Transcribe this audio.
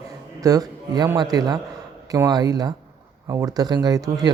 तर या मातेला किंवा आईला आवडता रंग आहे तो हिरवा.